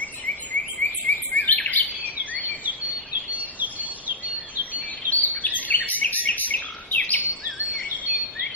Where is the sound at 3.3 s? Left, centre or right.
Right.